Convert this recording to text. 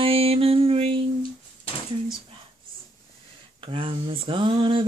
Diamond ring turns brass. Grandma's gonna.